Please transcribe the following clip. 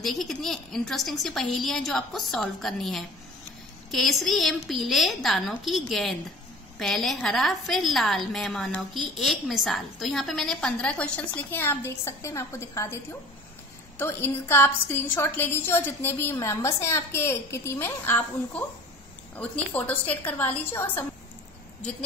देखिए कितनी इंटरेस्टिंग सी पहेलियां हैं जो आपको सॉल्व करनी है। केसरी एवं पीले दानों की गेंद, पहले हरा फिर लाल, मेहमानों की एक मिसाल। तो यहाँ पे मैंने 15 क्वेश्चंस लिखे हैं, आप देख सकते हैं, मैं आपको दिखा देती हूँ। तो इनका आप स्क्रीनशॉट ले लीजिए और जितने भी मेंबर्स हैं आपके किटी में आप उनको उतनी फोटो स्टेट करवा लीजिए और सब जितने।